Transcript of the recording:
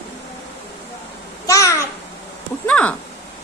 उठना।